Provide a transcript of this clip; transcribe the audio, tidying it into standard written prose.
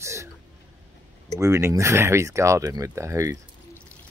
Ruining the fairy's garden with the hose.